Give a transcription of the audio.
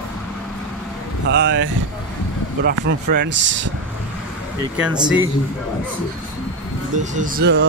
Hi, good afternoon friends. You can see this is